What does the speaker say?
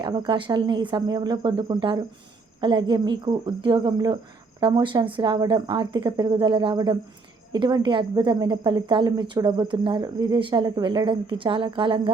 అవకాశాలని ఈ సమయంలో పొందుకుంటారు. అలాగే మీకు ఉద్యోగంలో ప్రమోషన్స్ రావడం, ఆర్థిక పెరుగుదల రావడం, ఇటువంటి అద్భుతమైన ఫలితాలు మీరు చూడబోతున్నారు. విదేశాలకు వెళ్ళడానికి చాలా కాలంగా.